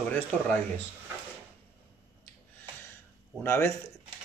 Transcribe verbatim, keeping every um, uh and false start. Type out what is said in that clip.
Sobre estos raíles. Una vez